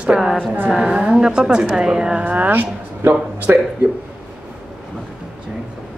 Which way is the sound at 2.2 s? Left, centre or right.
Right.